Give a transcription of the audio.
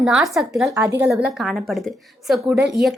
நார் சத்துக்கள் அதிக அளவில் காணப்படுது. ஸோ குடல் இயக்க